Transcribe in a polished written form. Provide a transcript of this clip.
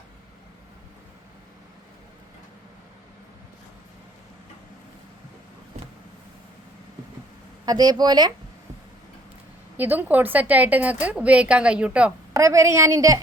അതേപോലെ ഇതും കോഡ് സെറ്റായിട്ട് നിങ്ങൾക്ക് ഉപയോഗിക്കാൻ കഴിയും കേട്ടോ. കുറേ പേര് ഞാൻ എന്റെ